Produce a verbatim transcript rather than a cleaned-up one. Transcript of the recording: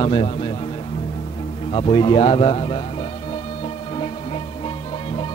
Από Ηλιάδα.